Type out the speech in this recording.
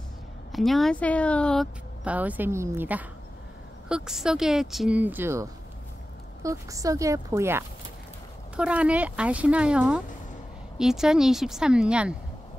안녕하세요. 바우쌤입니다. 흙 속의 진주, 흙 속의 보약, 토란을 아시나요? 2023년.